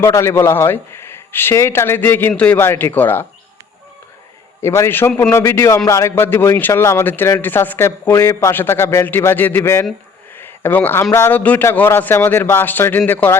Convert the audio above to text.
টালি বলা হয়, সেই টালি দিয়ে কিন্তু এই বাড়িটি করা। এবার এই সম্পূর্ণ ভিডিও আমরা আরেকবার দিব ইনশাল্লাহ। আমাদের চ্যানেলটি সাবস্ক্রাইব করে পাশে থাকা বেলটি বাজিয়ে দিবেন। এবং আমরা আরও দুইটা ঘর আছে আমাদের বাঁশ টালি দিয়ে করা।